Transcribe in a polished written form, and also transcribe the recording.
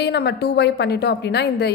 நம்ம 2y பண்ணிட்டோம் அப்படின்னா இந்த